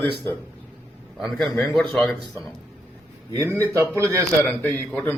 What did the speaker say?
స్వాగతిస్తారు. అందుకని మేము కూడా స్వాగతిస్తున్నాం. ఎన్ని తప్పులు చేశారంటే ఈ కూటమి.